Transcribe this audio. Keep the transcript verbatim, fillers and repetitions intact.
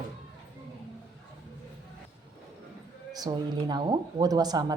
So ಇಲ್ಲಿ ನಾವು ಓದುವ ಸಾಮರ್ಥ್ಯ.